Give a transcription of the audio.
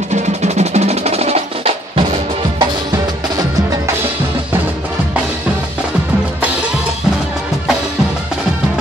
(no speech)